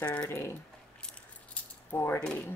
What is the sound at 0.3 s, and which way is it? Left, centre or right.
Speech, left.